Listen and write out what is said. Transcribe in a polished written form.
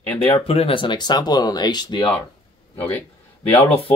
And they are putting as an example on HDR. Okay, Diablo 4.